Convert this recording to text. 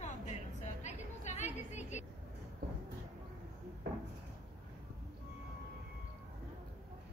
Hajde motra, hajde se i.